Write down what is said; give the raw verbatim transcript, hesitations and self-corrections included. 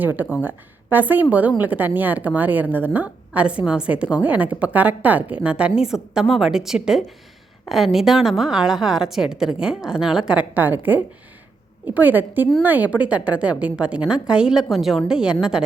விட்டுக்கோங்க. பிசையும் போது உங்களுக்கு தண்ணியாக இருக்க மாதிரி இருந்ததுன்னா அரிசி மாவு சேர்த்துக்கோங்க. எனக்கு இப்போ கரெக்டாக இருக்குது. நான் தண்ணி சுத்தமாக வடிச்சிட்டு நிதானமாக அழகாக அரைச்சி எடுத்துருக்கேன். அதனால் கரெக்டாக இருக்குது. இப்போ இதை தின்னா எப்படி தட்டுறது அப்படின்னு பார்த்தீங்கன்னா, கையில் கொஞ்சோண்டு எண்ணெய் தடவி.